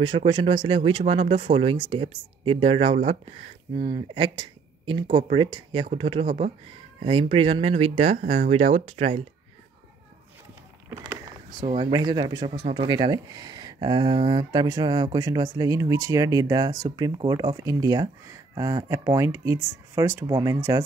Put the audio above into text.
পিছৰ কুৱেশ্যনটো আছিলে, which one of the following steps did the Rowlatt Act incorporate? ইয়াৰ শুদ্ধটো হ'ব imprisonment without trial. So আগবাঢ়িছোঁ তাৰপিছৰ প্ৰশ্ন উত্তৰকেইটালৈ। তাৰপিছৰ কুৱেশ্যনটো আছিলে, in which year did the Supreme Court of India appoint its first woman judge?